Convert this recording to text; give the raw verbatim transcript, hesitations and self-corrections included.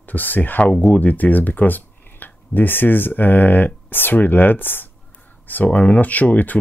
to see how good it is, because this is uh, three L E Ds, so I'm not sure it will.